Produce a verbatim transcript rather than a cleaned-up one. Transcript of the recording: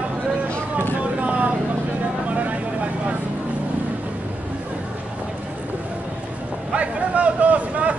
はい、車を通します。